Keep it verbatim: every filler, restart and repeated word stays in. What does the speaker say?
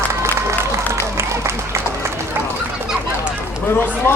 Мирослав.